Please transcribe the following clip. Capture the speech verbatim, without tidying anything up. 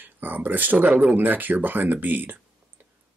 Um, but I've still got a little neck here behind the bead.